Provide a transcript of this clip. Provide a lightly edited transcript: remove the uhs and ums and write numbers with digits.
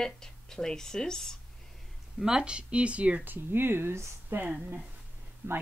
Places. Much easier to use than my